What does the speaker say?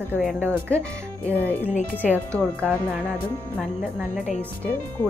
ഒക്കെ വേണ്ടവർക്ക് ഇതിലേക്ക് ചേർത്ത് കൊടുക്കാവുന്നതാണ്. അതും നല്ല നല്ല ടേസ്റ്റ്.